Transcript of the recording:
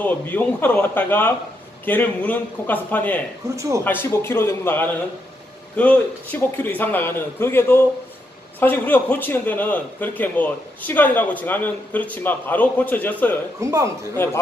미용과로 왔다가 개를 무는 코카스파니엘 그렇죠. 한 15kg 정도 나가는 그 15kg 이상 나가는 그게도 사실 우리가 고치는 데는 그렇게 뭐 시간이라고 정하면 그렇지만 바로 고쳐졌어요. 금방 되는 거죠.